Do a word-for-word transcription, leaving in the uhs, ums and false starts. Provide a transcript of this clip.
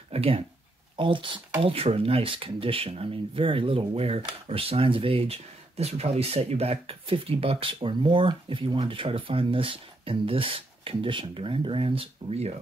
Again, ultra nice condition. I mean, very little wear or signs of age. This would probably set you back fifty bucks or more if you wanted to try to find this in this condition. Duran Duran's Rio.